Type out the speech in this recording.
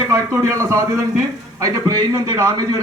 കഴുത്തോടിയുള്ള സാധ്യത ഉണ്ട്. അതിന്റെ ബ്രെയിൻ എന്ത് ഡാമേജ്.